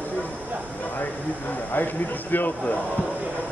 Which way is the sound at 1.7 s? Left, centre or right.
Left.